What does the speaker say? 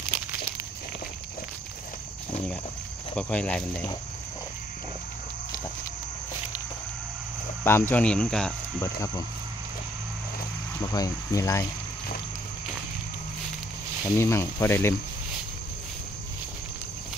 นี่ก็บ่ค่อยหลายปานใดครับ ปาล์มช่วงนี้มันก็เบิดครับผม บ่ค่อยมีหลาย ถ้ามีมั่งพอได้เล็ม